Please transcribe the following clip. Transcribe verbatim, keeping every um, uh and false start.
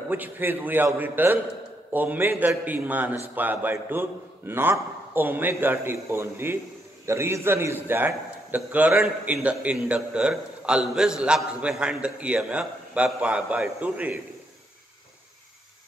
Which phase we have written? Omega t minus pi by two, not omega t only. The reason is that the current in the inductor always lags behind the E M F by pi by two radian.